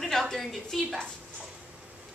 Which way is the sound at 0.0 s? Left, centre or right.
Centre.